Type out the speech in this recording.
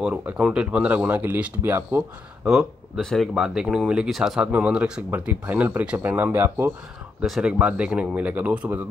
और अकाउंटेंट 15 गुना की लिस्ट भी आपको दशहरे के बाद देखने को मिलेगी। साथ साथ में वनरक्षक भर्ती फाइनल परीक्षा परिणाम भी आपको दशहरे के बाद देखने को मिलेगा। दोस्तों बता